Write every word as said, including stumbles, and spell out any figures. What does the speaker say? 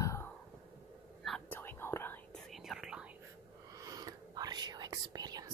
Not doing all right in your life? Are you experiencing?